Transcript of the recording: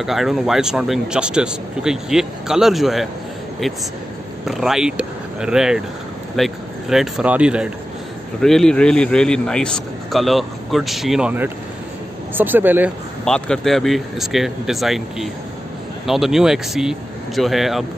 I don't know why it's not doing justice, क्योंकि ये colour जो है it's bright red, like red Ferrari red, really really really nice colour, good sheen on it. सबसे पहले बात करते हैं अभी इसके डिज़ाइन की। Now the new XC जो है अब।